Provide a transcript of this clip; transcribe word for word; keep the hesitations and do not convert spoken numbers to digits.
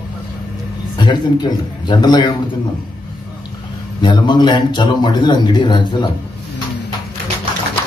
ಹೇಳ್ತೀನಿ ಕೇಳಿ, ಜನರಲ್ ಹೇಳ್ಬಿಡ್ತೀನಿ ನಾನು. ನೆಲಮಂಗಲ ಹೆಂಗೆ ಚಾಲೂ ಮಾಡಿದ್ರೆ ಹಂಗೆ ಇಡೀ ರಾಜ್ಯದಲ್ಲಿ ಆಗ್ಬೇಕು.